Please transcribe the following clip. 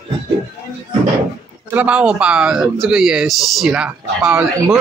这来帮我把这个也洗了，把。